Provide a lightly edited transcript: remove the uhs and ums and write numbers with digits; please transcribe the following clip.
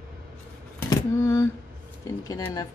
Didn't get enough.